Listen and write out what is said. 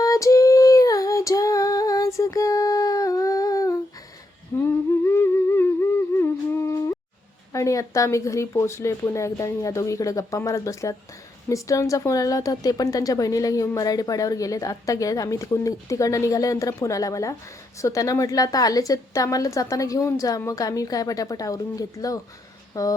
माझी राजाच ग. आणि आत्ता आम्ही घरी पोहोचलो आहे पुन्हा एकदा आणि या दोघीकडे गप्पा मारत बसल्यात. मिस्टरांचा फोन आला होता, ते पण त्यांच्या बहिणीला घेऊन मराठीपाड्यावर गेलेत, आत्ता गेलेत. आम्ही तिकडनं निघाल्यानंतर फोन आला मला. सो त्यांना म्हटलं आता आलेच आहेत तर आम्हाला जाताना घेऊन जा. मग आम्ही काय पटापट आवरून घेतलं.